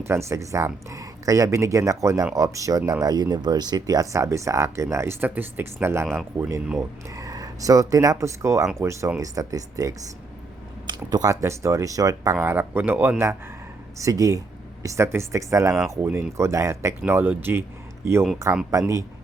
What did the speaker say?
Entrance exam. Kaya binigyan ako ng option ng university at sabi sa akin na statistics na lang ang kunin mo. So, tinapos ko ang kursong statistics. To cut the story short, pangarap ko noon na sige, statistics na lang ang kunin ko dahil technology yung company.